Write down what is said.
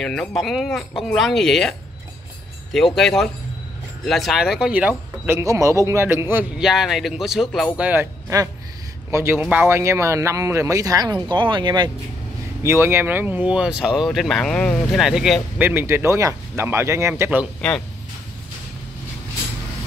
Nó bóng bóng loáng như vậy á thì ok thôi, là xài thôi, có gì đâu. Đừng có mở bung ra, đừng có da này, đừng có xước là ok rồi ha. Còn vừa bao anh em mà năm rồi mấy tháng không có anh em ơi. Nhiều anh em nói mua sợ trên mạng thế này thế kia, bên mình tuyệt đối nha, đảm bảo cho anh em chất lượng nha.